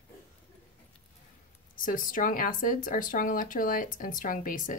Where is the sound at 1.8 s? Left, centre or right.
Left.